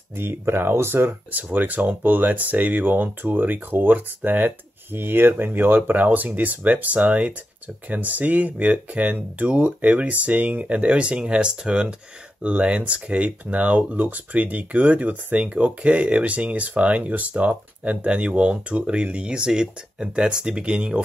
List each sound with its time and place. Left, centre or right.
0.1 s speech: right
1.3 s speech: right; by 21.0 s centre